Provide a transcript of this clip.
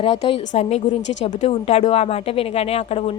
సన్నీ గురించి చెబుతూ ఉంటాడు. ఆ మాట వినగానే అక్కడ ఉన్న.